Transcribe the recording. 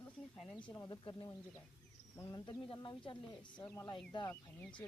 नाही फायनान्शियल मदत करणे म्हणजे काय. मग नंतर मी त्यांना विचारले, सर, मला एकदा फायनान्शियल.